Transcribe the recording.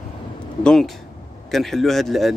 Donc كنحلو هاد.